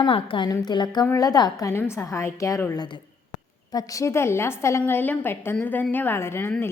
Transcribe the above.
മാക്കാനും തിളക്കമുള്ളതാക്കാനും സഹായിക്കാറുള്ളത്. പക്ഷെ ഇതെല്ലാ സ്ഥലങ്ങളിലും പെട്ടെന്ന് തന്നെ വളരണമെന്നില്ല.